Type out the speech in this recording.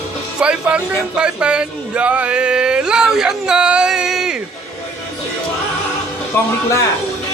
ไฟฝันขึ้นไปเป็นใหญ่แล้วยังไง กล้องนิคูล่า